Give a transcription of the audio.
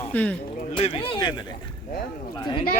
ഉള്ളി വിറ്റേന്നല്ലേ.